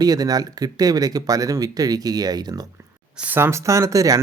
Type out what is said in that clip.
കൂടിയതിനാൽ കിട്ടിയ വിലയ്ക്ക് പലരും വിറ്റഴിക്കുകയായിരുന്നു. സംസ്ഥാനത്ത്.